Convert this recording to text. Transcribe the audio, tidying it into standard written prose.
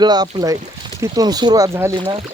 सगळं आपलं आहे. तिथून सुरुवात झाली ना.